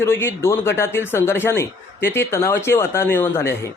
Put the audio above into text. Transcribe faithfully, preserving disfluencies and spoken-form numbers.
रोजी दोन गटातील संघर्षाने तेथे तणावाचे वातावरण निर्माण झाले आहे.